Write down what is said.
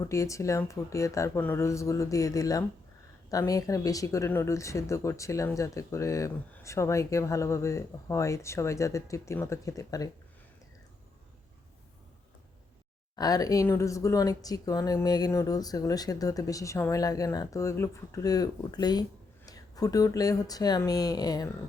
ফুটিয়েছিলাম, ফুটিয়ে তারপর নুডলসগুলো দিয়ে দিলাম। তো আমি এখানে বেশি করে নুডলস সিদ্ধ করছিলাম যাতে করে সবাইকে ভালোভাবে হয়, সবাই যাতে তৃপ্তি মতো খেতে পারে। আর এই নুডলসগুলো অনেক চিকন, অনেক ম্যাগি নুডলস, এগুলো সেদ্ধ হতে বেশি সময় লাগে না। তো এগুলো ফুটে উঠলেই হচ্ছে আমি।